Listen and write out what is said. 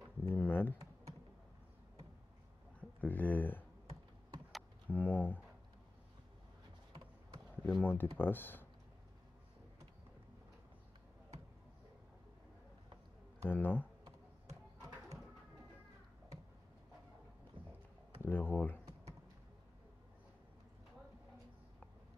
L'email, le mot de passe, le nom, le rôle.